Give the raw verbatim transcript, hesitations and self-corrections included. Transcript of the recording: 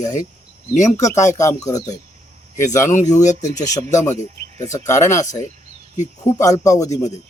आहे. नेमकं काय काम करत आहे हे जाणून घेऊयात त्यांच्या शब्दामध्ये. त्याचं कारण असं आहे की खूप अल्पावधीमध्ये.